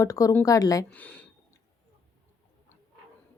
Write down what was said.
Cut करून काढला आहे.